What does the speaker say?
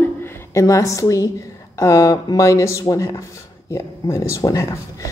And lastly, minus 1/2. Yeah, minus 1/2.